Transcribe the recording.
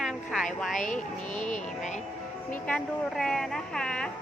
านขายไว้นี่เห็นไหมมีการดูแลนะคะ